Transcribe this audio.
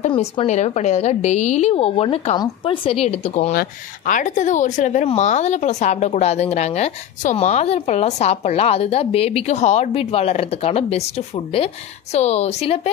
Miss பண்ணிடவே பண்ணிடாதுங்க. Daily ஒவ்வொன்று compulsory எடுத்துக்கோங்க. அடுத்தது ஒரு சில பேர் மாதுளைப்பழம் சாப்பிடக்கூடாதுங்கிறாங்க. ஸோ மாதுளைப்பழம்லாம் சாப்பிட்லாம், அதுதான் பேபிக்கு heart beat வளர்கிறதுக்கான best food. So சில பேர்